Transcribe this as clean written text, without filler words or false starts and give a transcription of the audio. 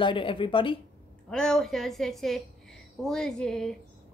Hello to everybody. Hello.